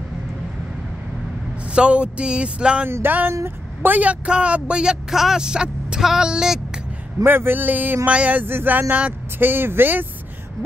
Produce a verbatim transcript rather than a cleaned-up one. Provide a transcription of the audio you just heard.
Southeast London, Boyaka, Boyaka, Shatalik. Beverly Myers is an activist.